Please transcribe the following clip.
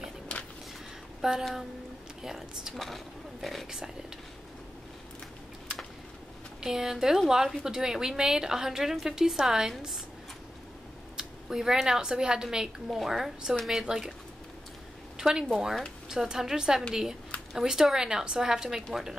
Anymore. But yeah, it's tomorrow. I'm very excited. And there's a lot of people doing it. We made 150 signs. We ran out, so we had to make more. So we made like 20 more. So that's 170. And we still ran out, so I have to make more tonight.